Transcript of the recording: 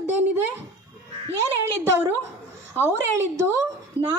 ಏನಿದೆ? ಏನು ಹೇಳಿದ್ದವರು? ಅವ್ರು ಹೇಳಿದ್ದು.